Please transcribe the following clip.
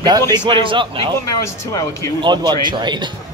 No, Big One is up now. Big One now has a 2-hour queue with on one train.